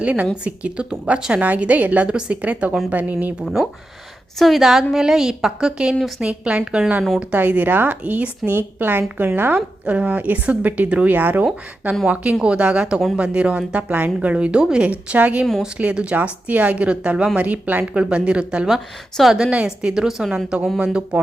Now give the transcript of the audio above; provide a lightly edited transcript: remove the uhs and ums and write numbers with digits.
ನಂಗೆ ಸಿಕ್ಕಿತ್ತು. ತುಂಬ ಚೆನ್ನಾಗಿದೆ. ಎಲ್ಲಾದರೂ ಸಿಕ್ಕರೆ ತೊಗೊಂಡು ಬನ್ನಿ ನೀವು. ಸೊ ಇದಾದಮೇಲೆ ಈ ಪಕ್ಕಕ್ಕೆ ನೀವು ಸ್ನೇಕ್ ಪ್ಲ್ಯಾಂಟ್ಗಳನ್ನ ನೋಡ್ತಾ ಇದ್ದೀರಾ. ಈ ಸ್ನೇಕ್ ಪ್ಲ್ಯಾಂಟ್ಗಳನ್ನ ಎಸೆದು ಬಿಟ್ಟಿದ್ರು ಯಾರೋ. ನಾನು ವಾಕಿಂಗ್ ಹೋದಾಗ ತೊಗೊಂಡು ಬಂದಿರೋ ಅಂಥ ಪ್ಲ್ಯಾಂಟ್ಗಳು ಇದು. ಹೆಚ್ಚಾಗಿ ಮೋಸ್ಟ್ಲಿ ಅದು ಜಾಸ್ತಿ ಆಗಿರುತ್ತಲ್ವ, ಮರಿ ಪ್ಲ್ಯಾಂಟ್ಗಳು ಬಂದಿರುತ್ತಲ್ವ, ಸೊ ಅದನ್ನು ಎಸ್ತಿದ್ರು. ಸೊ ನಾನು ತೊಗೊಂಬಂದು.